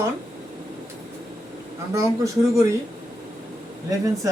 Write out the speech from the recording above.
আমরা অঙ্ক শুরু করি। Left hand.